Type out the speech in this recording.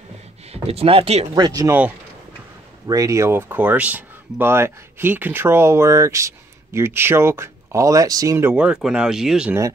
It's not the original radio, of course, but heat control works, your choke, all that seemed to work when I was using it.